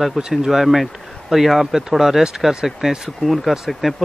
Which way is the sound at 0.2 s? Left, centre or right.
Centre.